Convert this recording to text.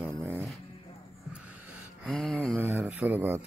Man. I don't know, man, how to feel about